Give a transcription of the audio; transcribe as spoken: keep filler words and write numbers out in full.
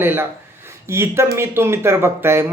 इथं मी तुम्ही तर बघताय.